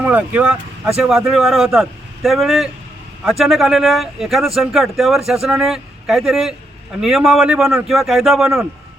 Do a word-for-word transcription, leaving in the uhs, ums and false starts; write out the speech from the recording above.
किंवा असे वादळी वारं होतात, त्यावेळी अचानक आलेलं एखादं संकट, त्यावर शासनाने काहीतरी नियमावली बनवून किंवा कायदा बनवून.